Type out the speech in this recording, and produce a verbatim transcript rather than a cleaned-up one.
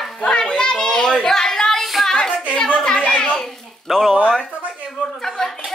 Cô của em thôi. Cô đi ra đi, cô Sắp em luôn rồi đi anh không? Đâu rồi? Sắp em luôn rồi.